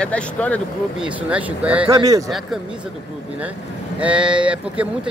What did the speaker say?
É da história do clube isso, né, Chico? É a camisa. É a camisa do clube, né? É porque muita